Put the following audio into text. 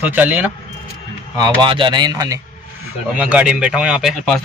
शौचालय है ना, हाँ वहाँ जा रहे हैं नहाने। और मैं गाड़ी में बैठा हूँ यहाँ पे। पास।